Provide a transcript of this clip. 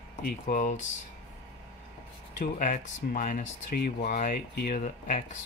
equals 2x minus 3y e to the x.